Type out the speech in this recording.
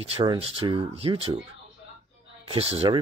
He turns to YouTube, kisses every.